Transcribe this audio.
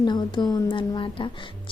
నవ్వుతూ ఉందన్నమాట.